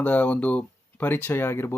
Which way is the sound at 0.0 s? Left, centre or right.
Left.